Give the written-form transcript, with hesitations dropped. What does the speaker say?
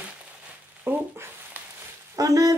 Oh no,